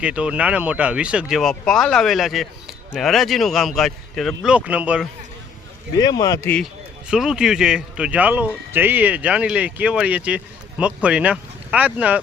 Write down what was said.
કે તો નાના મોટા 20 જેવા પાલ આવેલા છે ને હરાજીનું કામકાજ ત્યારે બ્લોક નંબર 2માંથી શરૂ થયું છે. તો ચાલો જઈએ, જાણી લઈએ કેવાળીએ છે મગફળીના આજના.